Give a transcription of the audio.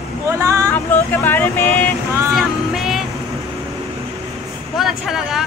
बोला हम लोगों के बारे में, इससे हमें बहुत अच्छा लगा।